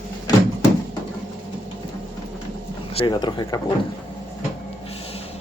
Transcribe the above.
Szejda trochę kaput.